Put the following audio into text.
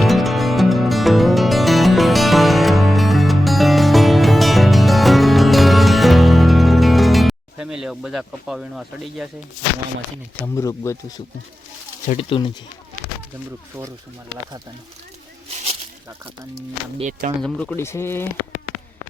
Family બધા કપા વીણવા ચડી ગયા છે. હું આમાં છે ને જમરૂક ગોતું છું, પણ જડતું નથી. જમરૂક ચોરું છું મારા લાખાતાનું. લાખાતાના બે ત્રણ જમરૂકડી છે.